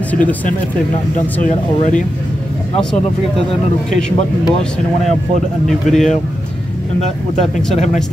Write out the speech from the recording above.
To do the same if they've not done so yet already. And also, don't forget to hit that notification button below so you know when I upload a new video. And with that being said, have a nice day.